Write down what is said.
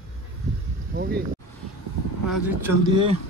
होगी। हाँ जी चल दिए।